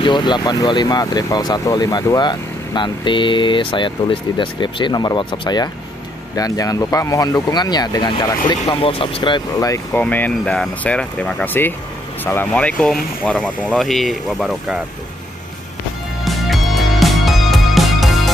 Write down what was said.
825 11152. Nanti saya tulis di deskripsi nomor WhatsApp saya. Dan jangan lupa mohon dukungannya dengan cara klik tombol subscribe, like, komen, dan share. Terima kasih. Assalamualaikum warahmatullahi wabarakatuh.